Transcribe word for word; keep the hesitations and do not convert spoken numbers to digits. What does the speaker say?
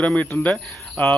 മീറ്ററിന്റെ.